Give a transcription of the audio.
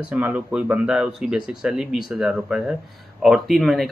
जैसे मान लो कोई बंदा है, उसकी बेसिक सैलरी 20,000 रुपये है और 3 महीने।